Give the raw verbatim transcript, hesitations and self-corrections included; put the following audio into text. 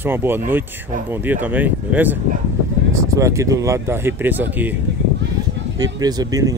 Uma boa noite, um bom dia também, beleza? Estou aqui do lado da represa aqui, represa Billing.